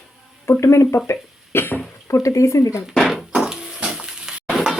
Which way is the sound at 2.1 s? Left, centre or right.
Left.